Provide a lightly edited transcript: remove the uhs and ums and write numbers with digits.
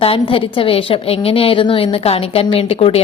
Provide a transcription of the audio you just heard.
താൻ ധരിച്ച വേഷം എങ്ങനെയായിരുന്നു എന്ന് കാണിക്കാൻ വേണ്ടി കൂടിയാണ്.